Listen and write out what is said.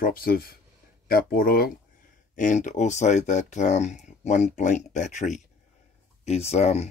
Drops of outboard oil, and also that one blank battery is